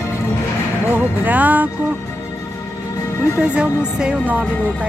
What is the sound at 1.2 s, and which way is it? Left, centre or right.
Speech, right.